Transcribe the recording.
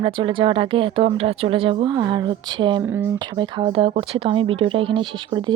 আমরা চলে যাওয়ার আগে তো আমরা চলে যাব। আর হচ্ছে সবাই খাওয়া দাওয়া করছে। তো আমি ভিডিওটা এখানেই শেষ করে দিচ্ছি।